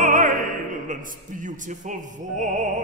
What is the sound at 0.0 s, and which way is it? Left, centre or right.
Opera, right.